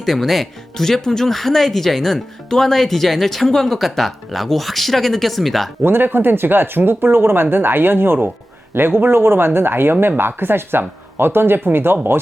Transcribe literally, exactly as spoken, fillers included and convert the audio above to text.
때문에 두 제품 중 하나의 디자인은 또 하나의 디자인을 참고한 것 같다 라고 확실하게 느꼈습니다. 오늘의 컨텐츠가 중국 블록으로 만든 아이언 히어로, 레고 블록으로 만든 아이언맨 마크 사십삼, 어떤 제품이 더 멋